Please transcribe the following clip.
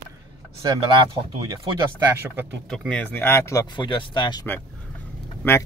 Szembe látható, hogy a fogyasztásokat tudtok nézni, átlagfogyasztást, meg.